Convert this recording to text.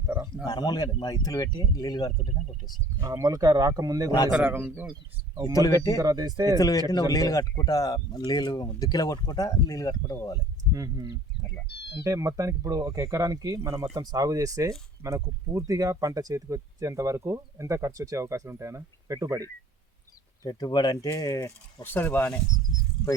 నార్మల్గా మా ఇత్తులు పెట్టి నీళ్ళు కడుతుంటేనే కొట్టేస్తారు. మొలక రాకముందే కొట్టేస్తారు. రాకముందు. ఇత్తులు పెట్టి తర్వాత వేస్తే చెట్టు ఇత్తులు పెట్టి నువ్వు నీళ్ళు కట్టుకుంటా, నీళ్ళు దుక్కిలో కొట్టుకుంటా, నీళ్ళు కట్టుకుంటా పోవాలి. అట్లా. అంటే మొత్తానికి ఇప్పుడు ఒక ఎకరానికి మనం మొత్తం సాగు చేస్తే మనకు పూర్తిగా పంట చేతికి వచ్చేంత వరకు ఎంత ఖర్చు వచ్చే అవకాశం ఉంటాయన్నా పెట్టుబడి? పెట్టుబడి అంటే వస్తుంది బాగానే.